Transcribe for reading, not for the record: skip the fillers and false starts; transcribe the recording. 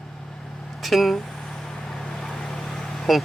틴.